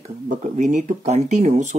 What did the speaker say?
But we need to continue. So